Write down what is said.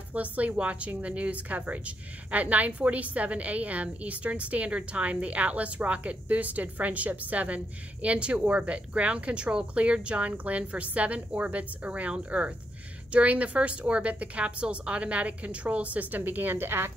Breathlessly watching the news coverage. At 9:47 a.m. Eastern Standard Time, the Atlas rocket boosted Friendship 7 into orbit. Ground control cleared John Glenn for 7 orbits around Earth. During the first orbit, the capsule's automatic control system began to act.